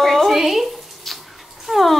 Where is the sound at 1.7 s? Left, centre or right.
Centre.